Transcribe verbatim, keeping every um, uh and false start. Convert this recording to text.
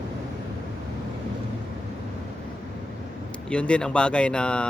Yun din ang bagay na.